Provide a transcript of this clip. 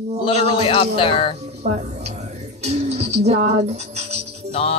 Literally up there. But dog.